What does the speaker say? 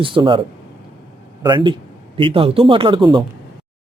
ఇస్తున్నారు. రండి, టీ తాగుతూ మాట్లాడుకుందాం.